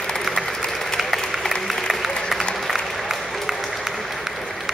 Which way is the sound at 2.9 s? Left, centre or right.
Centre.